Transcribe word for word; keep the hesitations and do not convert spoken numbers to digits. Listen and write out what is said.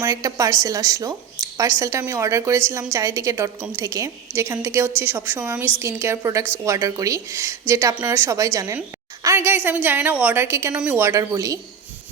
আমার একটা পার্সেল আসলো। পার্সেলটা আমি অর্ডার করেছিলাম চারিদিকে ডট কম থেকে, যেখান থেকে হচ্ছে সবসময় আমি skin care products order করি, যেটা আপনারা সবাই জানেন। আর গাইস, আমি জানি না অর্ডারকে কেন আমি অর্ডার বলি।